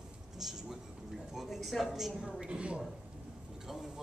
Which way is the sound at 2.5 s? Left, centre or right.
Right.